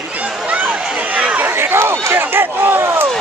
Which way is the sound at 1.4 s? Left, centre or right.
Right.